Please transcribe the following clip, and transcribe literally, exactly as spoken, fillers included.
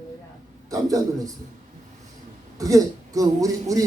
깜짝 놀랐어요. 그게 그 우리 우리.